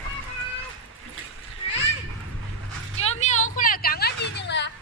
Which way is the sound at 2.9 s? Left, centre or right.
Centre.